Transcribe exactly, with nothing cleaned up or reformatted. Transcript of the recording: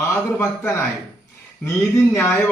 മാതൃഭക്തനായും നീതിന്യായ.